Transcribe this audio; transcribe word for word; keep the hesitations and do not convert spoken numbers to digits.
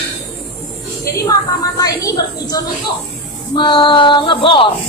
Jadi mata-mata ini bertujuan untuk mengebor.